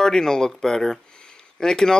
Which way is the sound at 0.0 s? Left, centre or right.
Centre.